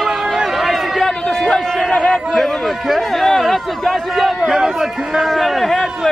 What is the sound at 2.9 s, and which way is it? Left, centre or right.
A man's voice, centre.